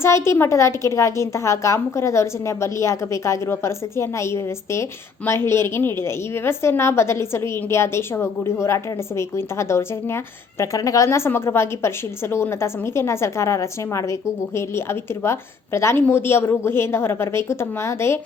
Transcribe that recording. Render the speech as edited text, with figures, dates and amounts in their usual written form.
ಪಂಚಾಯಿತಿ ಮಟ್ಟದ ಟಿಕೆಟ್ಗಾಗಿ ಇಂತಹ ಕಾಮುಕರ ದೌರ್ಜನ್ಯ ಬಲಿಯಾಗಬೇಕಾಗಿರುವ ಪರಿಸ್ಥಿತಿಯನ್ನು ಈ ವ್ಯವಸ್ಥೆ ಮಹಿಳೆಯರಿಗೆ ನೀಡಿದೆ. ಈ ವ್ಯವಸ್ಥೆಯನ್ನು ಬದಲಿಸಲು ಇಂಡಿಯಾ ದೇಶ ಒಗ್ಗೂಡಿ ಹೋರಾಟ ನಡೆಸಬೇಕು. ಇಂತಹ ದೌರ್ಜನ್ಯ ಪ್ರಕರಣಗಳನ್ನು ಸಮಗ್ರವಾಗಿ ಪರಿಶೀಲಿಸಲು ಉನ್ನತ ಸಮಿತಿಯನ್ನು ಸರ್ಕಾರ ರಚನೆ ಮಾಡಬೇಕು. ಗುಹೆಯಲ್ಲಿ ಅವಿತಿರುವ ಪ್ರಧಾನಿ ಮೋದಿ ಅವರು ಗುಹೆಯಿಂದ ಹೊರಬರಬೇಕು. ತಮ್ಮದೇ.